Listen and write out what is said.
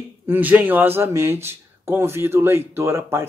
Engenhosamente convida o leitor a participar.